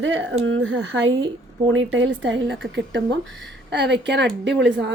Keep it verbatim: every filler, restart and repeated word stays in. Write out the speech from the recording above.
ഇത് high പോണി tile സ്റ്റൈലിലൊക്കെ കിട്ടുമ്പം വെക്കാൻ അടിപൊളി.